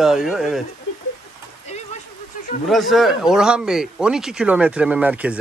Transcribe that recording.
Yağıyor, evet. Burası Orhan Bey 12 kilometre mi merkeze?